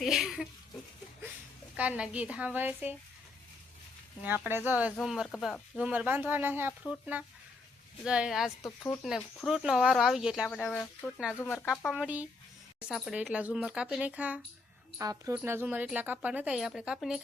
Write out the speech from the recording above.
કાનના ગીત સાંભળે છે. ને આપણે જો હવે ઝુમર ઝુમર બાંધવાના છે આ ફ્રૂટના. જો આજ તો ફ્રૂટનો વારો આવી ગયો, એટલે આપણે હવે ફ્રૂટના ઝુમર કાપવા મળી. આપણે એટલા ઝુમર કાપી નાખ્યા. આ ફ્રૂટના ઝુમર એટલા કાપવા નતા, એ આપણે કાપી નાખ્યા.